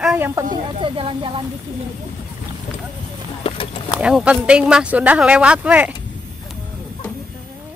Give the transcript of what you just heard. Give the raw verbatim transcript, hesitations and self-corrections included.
Ah, yang penting aja jalan-jalan di sini. Yang penting mah sudah lewat we.